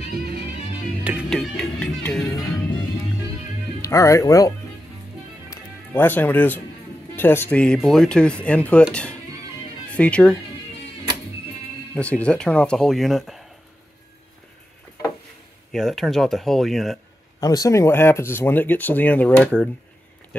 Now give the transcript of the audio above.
Do, do, do, do, do. All right, well, last thing I'm going to do is test the Bluetooth input feature. Let's see, does that turn off the whole unit? Yeah, that turns off the whole unit. I'm assuming what happens is when it gets to the end of the record, it